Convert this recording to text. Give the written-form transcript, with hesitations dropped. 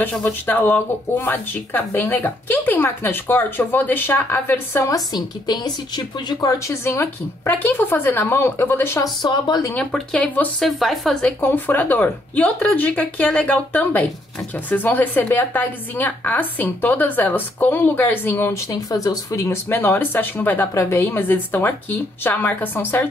Eu já vou te dar logo uma dica bem legal. Quem tem máquina de corte, eu vou deixar a versão assim, que tem esse tipo de cortezinho aqui. Pra quem for fazer na mão, eu vou deixar só a bolinha, porque aí você vai fazer com o furador. E outra dica que é legal também, aqui ó, vocês vão receber a tagzinha assim, todas elas com um lugarzinho onde tem que fazer os furinhos menores. Acho que não vai dar pra ver aí, mas eles estão aqui, já a marcação certinha.